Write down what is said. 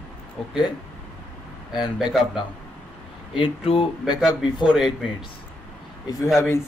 Okay, and backup now. You need to backup before 8 minutes. If you have in